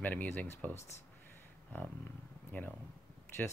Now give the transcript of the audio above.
Metamusings posts. You know, just